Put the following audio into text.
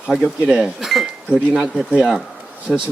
하굣길에 거린한테 그냥.